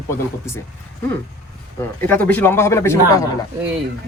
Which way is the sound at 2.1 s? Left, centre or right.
Centre.